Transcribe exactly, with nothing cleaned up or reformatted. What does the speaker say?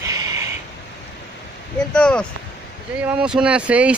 Vientos. Ya llevamos unas seis.